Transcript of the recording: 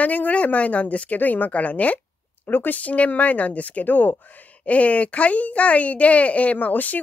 年ぐらい前なんですけど、今からね、6、7年前なんですけど、海外で、お仕